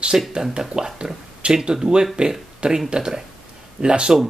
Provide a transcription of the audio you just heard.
74, 102 per 33. La somma.